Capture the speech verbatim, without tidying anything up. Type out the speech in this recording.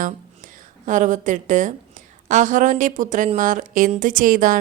അറുപത്തെട്ട്. അഹറോന്റെ പുത്രന്മാർ എന്തു ചെയ്താണ്?